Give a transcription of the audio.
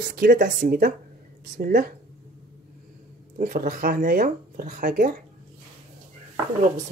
نص كيلو تاع السميده. بسم الله. نفرخها هنايا، نفرخها كاع. نضرب.